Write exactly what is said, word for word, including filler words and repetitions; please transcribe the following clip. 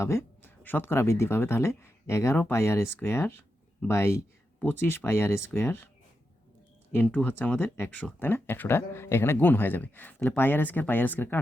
পাবে, শতকরা বৃদ্ধি পাবে। তাহলে এগারো পাই আর স্কোয়ার বাই পঁচিশ পাই আর স্কোয়ার ইন্টু হচ্ছে আমাদের একশো, তাই না? একশোটা এখানে গুণ হয়ে যাবে। তাহলে pi r square pi r square কাট।